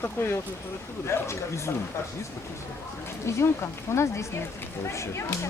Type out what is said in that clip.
Такое я вот расскажу, изюмка. Есть такие? Изюмка у нас здесь нет. Вообще.